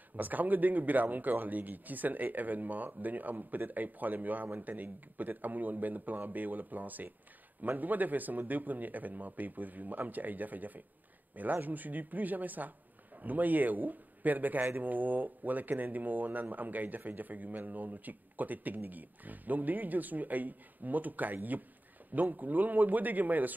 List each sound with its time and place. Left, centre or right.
0.1 s speech: right